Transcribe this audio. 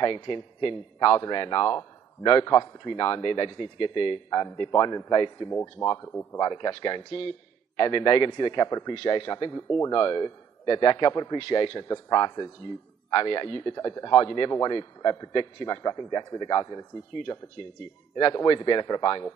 Paying 10,000 Rand now, no cost between now and then. They just need to get their bond in place through mortgage market or provide a cash guarantee. And then they're going to see the capital appreciation. I think we all know that that capital appreciation at this price is it's hard. You never want to predict too much, but I think that's where the guys are going to see a huge opportunity. And that's always the benefit of buying off.